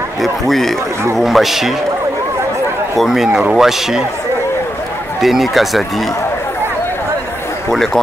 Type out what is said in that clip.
Depuis Lubumbashi, commune Ruashi, Denis Kazadi pour le compte.